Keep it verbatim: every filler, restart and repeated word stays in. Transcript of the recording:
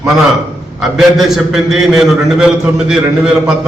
మన అభ్యర్థి చెప్పింది, నేను రెండు వేల తొమ్మిది రెండు వేల పద్నాలుగు.